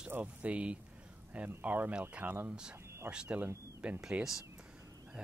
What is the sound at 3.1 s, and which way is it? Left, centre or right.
Speech, centre.